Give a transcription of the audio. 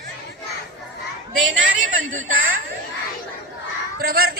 देणारी बंधुता प्रवर्धित.